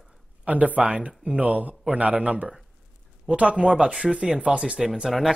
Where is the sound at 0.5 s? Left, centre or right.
Right.